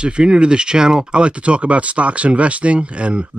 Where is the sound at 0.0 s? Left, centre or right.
Right.